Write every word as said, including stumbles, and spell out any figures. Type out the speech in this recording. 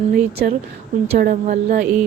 Furniture ఉంచడం వల్ల ఈ.